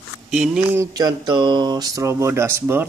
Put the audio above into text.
Ini contoh strobo dashboard.